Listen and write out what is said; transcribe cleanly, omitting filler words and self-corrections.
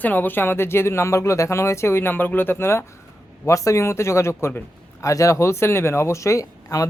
অবশ্যই আমাদের যে নাম্বারগুলো দেখানো হয়েছে ওই নাম্বারগুলোতে আপনারা হোয়াটসঅ্যাপ ইমোতে যোগাযোগ করবেন। আর যারা হোলসেল নেবেন অবশ্যই আমাদের।